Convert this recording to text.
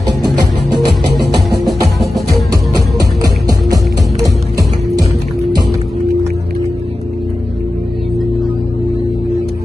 (no speech)